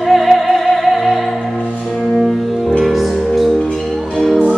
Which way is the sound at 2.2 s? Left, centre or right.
Centre.